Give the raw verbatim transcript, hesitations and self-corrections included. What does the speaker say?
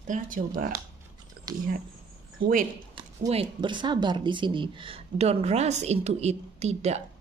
Kita coba lihat. Wait, wait, bersabar di sini. Don't rush into it, tidak.